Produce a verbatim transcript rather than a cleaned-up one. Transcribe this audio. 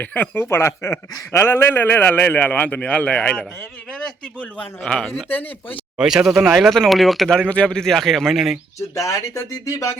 ઉપર હાલ, લઈ લે, લઈ લે, લઈ લે, હાલ વાંધો નહીં, હાલ લે, હાલ લે. એવી વ્યવસ્થિત બોલવાનું. હા. એવી રીતે નહીં પૈસા. પૈસા તો તને આયલા હતા ને, ઓલી વખતે દાડી નહોતી આપી દીધી આખી મહિનાની? દાડી તો દીધી, બાકી.